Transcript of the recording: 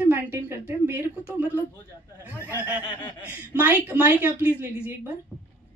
Maintain करते हैं? मेरे को तो मतलब हो जाता है। माइक माइक आप प्लीज ले लीजिए एक बार।